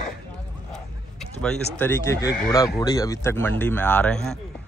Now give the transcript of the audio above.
तो भाई इस तरीके के घोड़ा घोड़ी अभी तक मंडी में आ रहे हैं।